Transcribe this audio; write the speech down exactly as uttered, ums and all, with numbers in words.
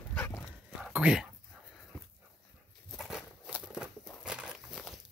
Go get it.